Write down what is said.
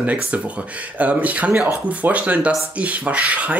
Nächste Woche. Ich kann mir auch gut vorstellen, dass ich wahrscheinlich